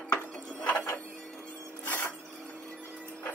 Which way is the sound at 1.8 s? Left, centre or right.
Left.